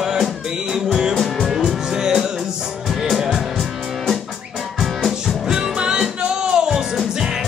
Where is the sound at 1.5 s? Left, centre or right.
Centre.